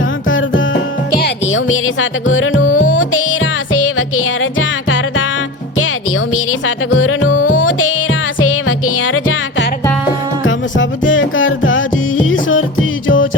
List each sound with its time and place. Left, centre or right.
0.3 s music: left
2.7 s music: left
3.9 s music: left
6.3 s music: left
7.4 s music: left
8.6 s music: left